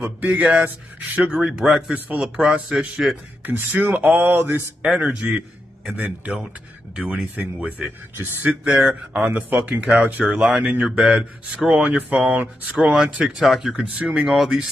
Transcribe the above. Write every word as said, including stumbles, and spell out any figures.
A big ass sugary breakfast full of processed shit, consume all this energy, and then don't do anything with it. Just sit there on the fucking couch or lying in your bed, scroll on your phone, scroll on TikTok. You're consuming all these